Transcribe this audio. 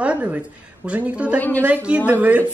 Уже никто так не накидывается.